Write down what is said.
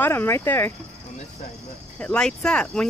Bottom right there. On this side, look. It lights up when